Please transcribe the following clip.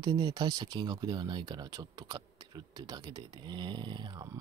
でね、大した金額ではないからちょっと買ってるってだけでね、あん